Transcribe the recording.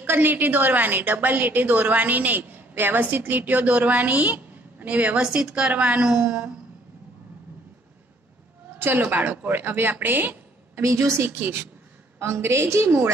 એક જ લીટી દોરવાની, ડબલ લીટી દોરવાની નહીં. વ્યવસ્થિત લીટીઓ દોરવાની અને વ્યવસ્થિત કરવાનું. ચલો બાળકો, હવે આપણે બીજું શીખીશું. અંગ્રેજી મૂળ.